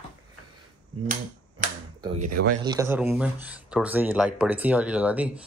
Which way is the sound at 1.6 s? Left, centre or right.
Right.